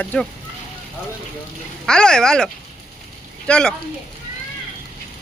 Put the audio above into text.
જો, હાલો એ હાલો, ચલો.